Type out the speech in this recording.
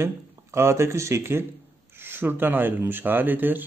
A'daki şekil şuradan ayrılmış halidir.